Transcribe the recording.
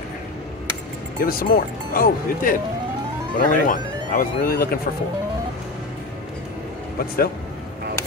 Give us some more. Oh, it did. But only one. I was really looking for four. But still.